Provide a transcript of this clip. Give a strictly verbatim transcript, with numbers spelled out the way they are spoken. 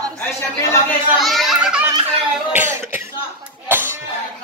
Eh, siapa lagi, siapa?